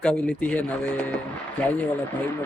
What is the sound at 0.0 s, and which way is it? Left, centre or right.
A man's voice, centre.